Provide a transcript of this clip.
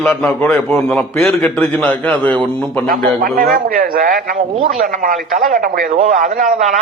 இல்லாட்டினா கூட எப்போ இருந்தாலும் பேர் கட்டுருச்சுனாக்கா அது ஒன்றும் பண்ண முடியாது. பண்ணவே முடியாது சார். நம்ம ஊர்ல நம்ம நாளைக்கு தலை கட்ட முடியாது. ஓ, அதனாலதானா?